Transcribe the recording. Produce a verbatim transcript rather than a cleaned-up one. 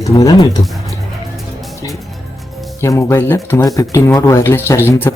तुम्हाला मिळतो. या मोबाईलला तुम्हाला fifteen what wireless चार्जिंगचा.